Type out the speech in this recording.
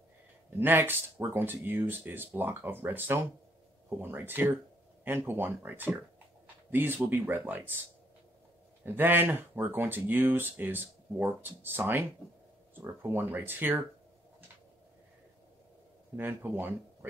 And next, we're going to use is block of redstone. Put one right here, and put one right here. These will be red lights. And then we're going to use is warped sign. So we're going to put one right here, and then put one right.